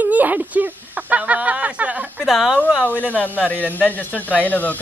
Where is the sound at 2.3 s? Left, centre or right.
Centre.